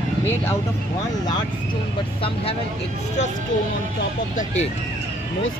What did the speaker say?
Made out of one large stone, but some have an extra stone on top of the head. Most